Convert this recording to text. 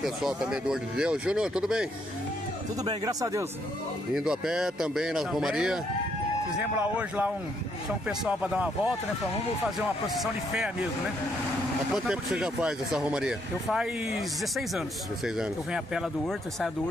Pessoal também do Horto de Deus. Júnior, tudo bem? Tudo bem, graças a Deus. Indo a pé também na Romaria. Fizemos lá hoje um pessoal para dar uma volta, né? Falamos, vamos fazer uma procissão de fé mesmo, né? Há quanto tempo você já faz essa romaria? Eu faz 16 anos. 16 anos. Eu venho a pé lá do Horto, eu saio do